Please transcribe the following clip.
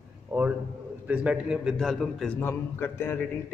और प्रिज्मेटिक में with help prism हम करते हैं रीडिंग।